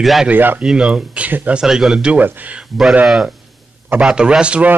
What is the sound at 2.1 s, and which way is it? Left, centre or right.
Speech, right.